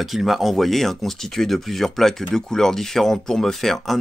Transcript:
qu'il m'a envoyé, hein, constitué de plusieurs plaques de couleurs différentes pour me faire un